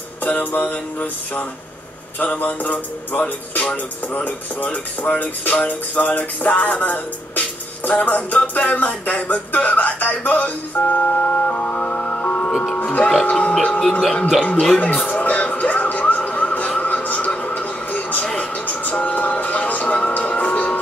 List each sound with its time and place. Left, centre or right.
0.2 s music: left
12.4 s music: centre
12.7 s music: left
15.0 s a sound: left
16.8 s television: left
18.4 s music: left